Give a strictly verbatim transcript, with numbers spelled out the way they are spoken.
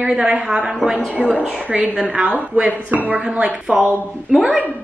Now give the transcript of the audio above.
That I have, I'm going to trade them out with some more kind of like fall, more like